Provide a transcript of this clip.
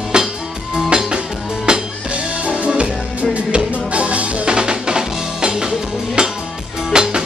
Se mejor que mi vino.